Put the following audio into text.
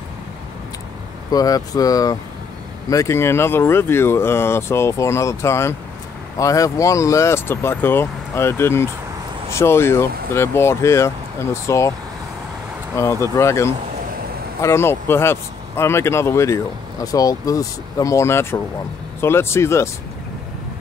Perhaps making another review, so for another time. I have one last tobacco I didn't show you that I bought here in the store, the Dragon. I don't know, perhaps I make another video. So this is a more natural one. So let's see this.